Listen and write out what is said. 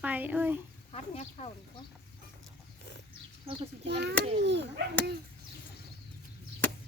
ไปเอ้ย พัดเนี้ยเข้าดีกว่า มันก็สิกินอันแก่